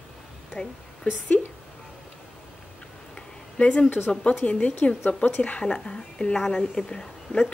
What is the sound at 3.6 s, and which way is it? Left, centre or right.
Speech, left.